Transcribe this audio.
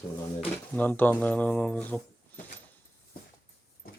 Нанта, наверное, на низу.